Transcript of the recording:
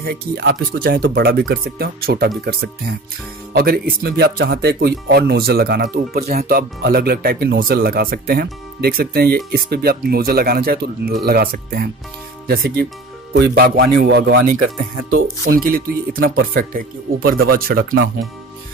है कि आप इसको चाहें तो बड़ा भी कर सकते हैं और छोटा भी कर सकते हैं। अगर इसमें भी आप चाहते हैं कोई और नोज़ल लगाना तो ऊपर चाहें तो आप अलग अलग टाइप के नोज़ल लगा सकते हैं। देख सकते हैं ये इस पे भी आप नोज़ल लगाना चाहें तो लगा सकते हैं। जैसे कि कोई बागवानी वागवानी करते हैं तो उनके लिए तो ये इतना परफेक्ट है कि ऊपर दवा छिड़कना हो।